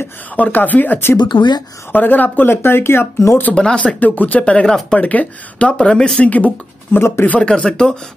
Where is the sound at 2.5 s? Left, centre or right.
Left.